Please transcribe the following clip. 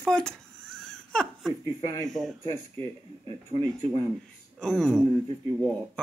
Bud. 55 volt test kit at 22 amps, 250 watts.